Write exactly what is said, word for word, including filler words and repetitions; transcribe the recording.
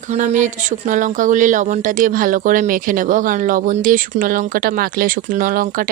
এখন আমি শুকনো লঙ্কাগুলি লবণটা দিয়ে ভালো করে মেখে নেব, কারণ লবণ দিয়ে শুকনো লঙ্কাটা মাখলে শুকনো লঙ্কাটা।